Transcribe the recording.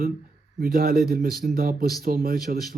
Müdahale edilmesinin daha basit olmaya çalışıldığı.